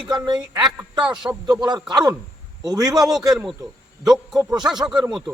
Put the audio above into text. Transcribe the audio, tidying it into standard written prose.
নেই একটা শব্দ বলার কারণ, অভিভাবকের মতো, দক্ষ প্রশাসকের মতো।